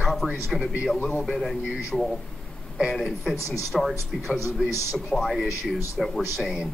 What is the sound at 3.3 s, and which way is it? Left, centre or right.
Speech, left.